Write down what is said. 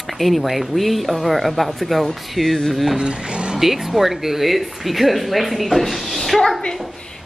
Anyway, we are about to go to Dick's Sporting Goods because Lexi needs to sharpen.